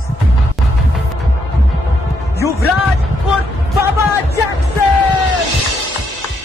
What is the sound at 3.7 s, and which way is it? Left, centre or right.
Speech, centre.